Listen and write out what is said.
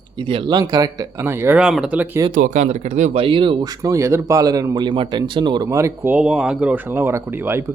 இது எல்லாம் கரெக்டு. ஆனால் 7ஆம் இடத்துல கேது உக்காந்துருக்கிறது வயிறு உஷ்ணம், எதிர்ப்பாளரின் மூலியமாக டென்ஷன், ஒரு மாதிரி கோபம், ஆக்ரோஷம்லாம் வரக்கூடிய வாய்ப்புகள்.